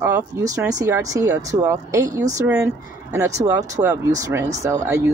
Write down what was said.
Off Eucerin CRT, a 2 off 8 Eucerin, and a 2 off 12 Eucerin. So I use